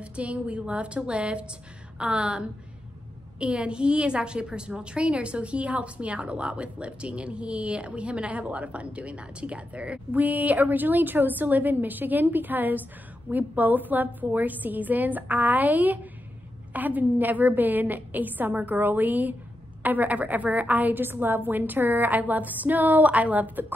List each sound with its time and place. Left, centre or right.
0.0 s a woman's voice: right